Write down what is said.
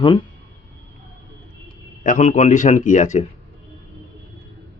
এখন কন্ডিশন কি আছে।